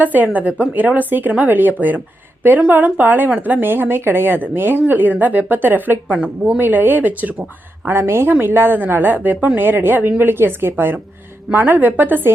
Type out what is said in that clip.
சேர்ந்த வெப்பம் இரவுல சீக்கிரமாக வெளியே போயிடும். பெரும்பாலும் பாலைவனத்தில் மேகமே கிடையாது. மேகங்கள் இருந்தால் வெப்பத்தை ரெஃப்ளெக்ட் பண்ணும், பூமியிலேயே வச்சிருக்கும். ஆனால் மேகம் இல்லாததுனால வெப்பம் நேரடியாக விண்வெளிக்கு எஸ்கேப் ஆயிரும். மணல் வெப்பத்தை.